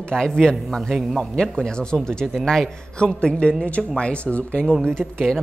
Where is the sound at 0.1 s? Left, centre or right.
Centre.